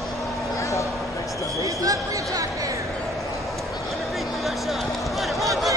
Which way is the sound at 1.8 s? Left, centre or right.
Right.